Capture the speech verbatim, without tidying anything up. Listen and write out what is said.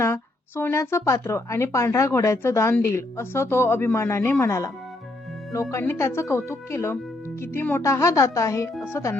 सोन्याचं पात्र आणि पांढऱ्या घोड्याचं दान देईल, असं तो अभिमानाने म्हणाला. लोकांनी त्याचं कौतुक केलं. किती मोठा हा दाता आहे, असं त्यांना.